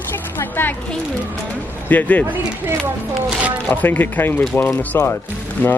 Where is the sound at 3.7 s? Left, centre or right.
Left.